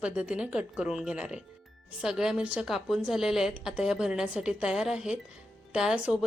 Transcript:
पद्धतीने कट करून घेणार आहे. सगळ्या मिरच्या कापून झालेल्या आहेत. आता या भरण्यासाठी तयार आहेत. त्यासोबत.